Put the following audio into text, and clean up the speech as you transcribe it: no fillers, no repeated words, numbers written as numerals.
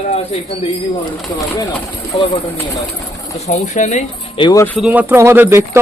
আছে এখান থেকে ইজি ভাবে ঢুকতে পারবে না, সবাই কটা নিয়ে নাও, তো সমস্যা নেই। এবার শুধুমাত্র আমাদের দেখতে।